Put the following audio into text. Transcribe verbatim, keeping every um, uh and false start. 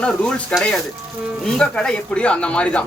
Rules கிடையாது. உங்க கடை எப்படியோ அந்த மாதிரி தான்.